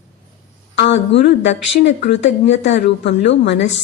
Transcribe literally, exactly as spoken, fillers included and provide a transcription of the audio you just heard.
ఆ గురు దక్షిణ కృతజ్ఞతా రూపంలో మనస్సు.